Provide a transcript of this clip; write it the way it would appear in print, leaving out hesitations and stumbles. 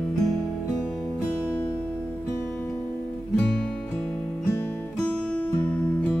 (no speech)